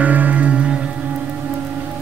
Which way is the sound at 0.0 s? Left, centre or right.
Right.